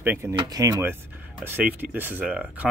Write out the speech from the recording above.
Spanking new came with a safety. This is a